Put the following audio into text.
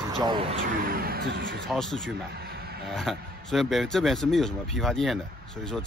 教我去自己去超市去买，所以这边是没有什么批发店的，所以说。